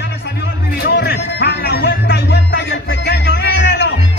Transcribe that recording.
Ya le salió el vividor a la vuelta y vuelta y el pequeño, ¡mírelo!